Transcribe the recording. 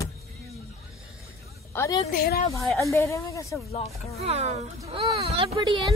अरे अंधेरा है भाई, अंधेरे में कैसे व्लॉग कर रहे हैं? हाँ और बढ़िया।